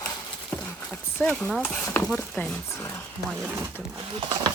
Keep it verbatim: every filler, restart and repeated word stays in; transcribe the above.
Так, а це в нас гортензія має бути, мабуть.